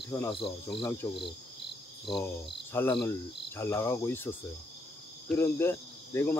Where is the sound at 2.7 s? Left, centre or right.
Centre.